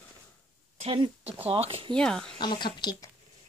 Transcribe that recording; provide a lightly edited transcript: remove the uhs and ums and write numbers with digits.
10 o'clock, yeah. I'm a cupcake.